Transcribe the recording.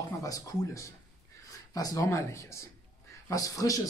Mal was Cooles, was Sommerliches, was Frisches.